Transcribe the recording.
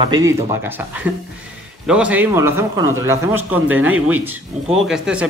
Rapidito para casa. Luego seguimos, lo hacemos con otro, lo hacemos con The Night Witch, un juego que este se